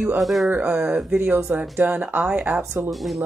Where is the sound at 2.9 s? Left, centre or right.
Centre.